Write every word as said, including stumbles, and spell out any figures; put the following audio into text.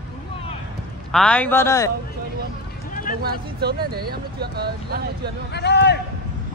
Hai anh Vân ơi. Đồng Hoàng xin sớm lên để em nói chuyện, ờ, em nói chuyện.